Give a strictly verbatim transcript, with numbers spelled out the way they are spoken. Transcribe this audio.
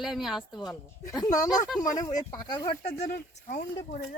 আমি আসতে বলবো। না না, মানে এই পাকা ঘরটার যেন সাউন্ডে পড়ে যায়।